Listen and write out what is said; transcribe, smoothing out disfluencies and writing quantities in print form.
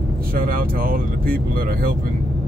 Shout out to all of the people that are helping.